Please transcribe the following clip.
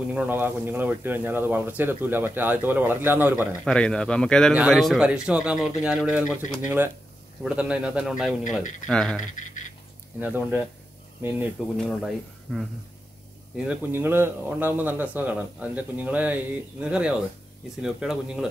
കുഞ്ഞുങ്ങളുണ്ടാവും. ആ കുഞ്ഞുങ്ങളെ വിട്ട് കഴിഞ്ഞാൽ അത് വളർച്ചയിലെത്തൂല, മറ്റേ ആദ്യത്തെ പോലെ വളരില്ല എന്നാണ് അവർ പറയുന്നത്. അപ്പോൾ നമുക്ക് ഏതായാലും പരീക്ഷിച്ച് നോക്കാന്ന് ഓർത്ത് ഞാനിവിടെ കുറച്ച് കുഞ്ഞുങ്ങളെ ഇവിടെ തന്നെ ഇതിനകത്ത് തന്നെ ഉണ്ടായ കുഞ്ഞുങ്ങളത് ഇതിനകത്ത് കൊണ്ട് മീനിനെ ഇട്ടു, കുഞ്ഞുങ്ങളുണ്ടായി. ഇതിന്റെ കുഞ്ഞുങ്ങൾ ഉണ്ടാകുമ്പോൾ നല്ല രസമാണ് കാണാൻ. അതിന്റെ കുഞ്ഞുങ്ങളെ ഈ നിങ്ങൾക്കറിയാമോ അത് ഈ സിലോപ്പിയുടെ കുഞ്ഞുങ്ങൾ.